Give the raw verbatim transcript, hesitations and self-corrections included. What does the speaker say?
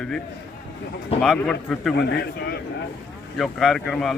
ఇది మాకు కూడా తృప్తిగా ఉంది ఈ యొక్క కార్యక్రమాలు.